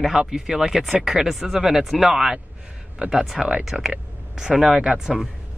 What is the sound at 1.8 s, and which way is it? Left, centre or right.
Speech, centre.